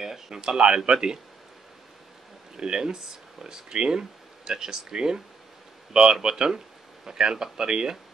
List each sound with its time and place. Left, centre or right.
0.0 s speech: centre
2.5 s speech: centre
6.2 s speech: centre